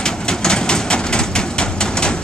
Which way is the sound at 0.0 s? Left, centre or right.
Centre.